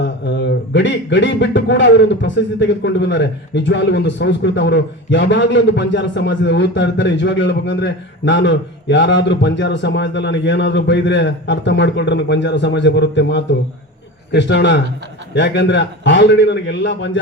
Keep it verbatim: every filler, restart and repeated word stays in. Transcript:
ಆ, ಗಡಿ ಗಡಿ ಬಿಟ್ಟು ಕೂಡ ಅವರೊಂದು ಪ್ರಶಸ್ತಿ ತೆಗೆದುಕೊಂಡು ಬಂದಾರೆ. ನಿಜವಾಗ್ಲೂ ಒಂದು ಸಂಸ್ಕೃತ ಅವರು ಯಾವಾಗ್ಲೂ ಒಂದು ಬಂಜಾರ ಸಮಾಜದ ಓದ್ತಾ ಇರ್ತಾರೆ. ನಿಜವಾಗ್ಲೂ ಹೇಳ್ಬೇಕಂದ್ರೆ, ನಾನು ಯಾರಾದ್ರೂ ಬಂಜಾರ ಸಮಾಜದಲ್ಲಿ ನನಗೆ ಏನಾದ್ರೂ ಬೈದ್ರೆ ಅರ್ಥ ಮಾಡ್ಕೊಂಡ್ರೆ ನನಗೆ ಬಂಜಾರ ಸಮಾಜ ಬರುತ್ತೆ ಮಾತು ಕೃಷ್ಣಣ್ಣ. ಯಾಕಂದ್ರೆ ಆಲ್ರೆಡಿ ನನಗೆಲ್ಲ ಬಂಜಾರ.